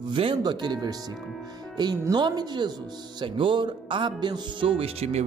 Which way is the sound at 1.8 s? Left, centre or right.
Right.